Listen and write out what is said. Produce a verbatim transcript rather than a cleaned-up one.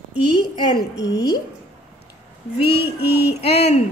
E L E V E N.